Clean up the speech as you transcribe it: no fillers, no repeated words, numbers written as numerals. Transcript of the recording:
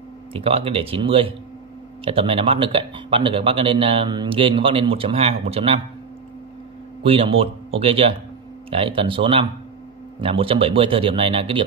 Thì các bác cứ để 90. Cái tầm này là bắt được ấy, bắt được các bác nên gain các bác lên 1.2 hoặc 1.5. Q là 1, ok chưa? Đấy, tần số 5 là 170, thời điểm này là cái điểm.